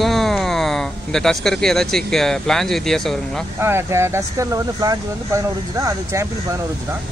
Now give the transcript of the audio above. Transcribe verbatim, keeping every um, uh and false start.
இந்த டஸ்கருக்கு ஏதாச்சும் பிளான்ஸ் வித்தியாசம் வருங்களா? டஸ்கரில் வந்து ஃப்ளாஞ்ச் வந்து பதினோரு இன்ச்சு தான், அது சாம்பியன் பதினோரு இன்ச்சு தான்.